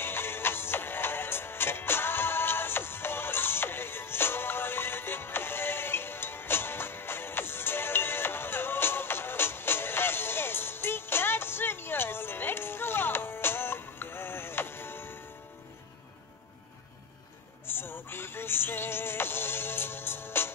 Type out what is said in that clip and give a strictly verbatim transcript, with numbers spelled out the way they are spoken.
This is Pika Junior's Mix Club. Some people say.